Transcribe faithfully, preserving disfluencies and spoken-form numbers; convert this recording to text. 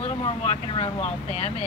A little more walking around Waltham.